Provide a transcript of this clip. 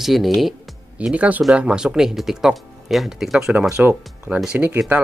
Sini ini kan sudah masuk nih di TikTok ya, di TikTok sudah masuk. Nah, di sini kita